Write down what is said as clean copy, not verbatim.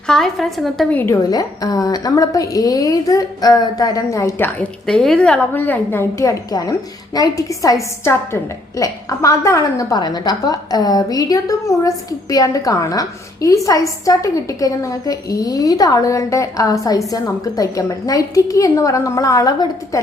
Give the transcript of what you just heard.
Hi friends, ഇന്നത്തെ വീഡിയോയിൽ നമ്മളിപ്പോൾ ഏത് തരം നൈറ്റാ, ഏത് അളവിൽ നൈറ്റി അടിക്കാനും നൈറ്റിക്ക് സൈസ് ചാർട്ട് ഉണ്ട് അല്ലേ? അപ്പം അതാണെന്ന് പറയുന്നത് കേട്ടോ. അപ്പോൾ വീഡിയോ മുഴുവൻ സ്കിപ്പ് ചെയ്യാണ്ട് കാണാം. ഈ സൈസ് ചാർട്ട് കിട്ടിക്കഴിഞ്ഞാൽ നിങ്ങൾക്ക് ഏത് ആളുകളുടെ സൈസ് നമുക്ക് തയ്ക്കാൻ പറ്റും. നൈറ്റിക്ക് എന്ന് പറഞ്ഞാൽ നമ്മൾ അളവെടുത്ത്